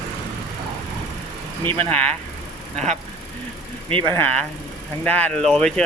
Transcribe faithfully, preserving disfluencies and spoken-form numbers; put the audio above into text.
มีปัญหา นะครับ มีปัญหาทางด้าน low pressure.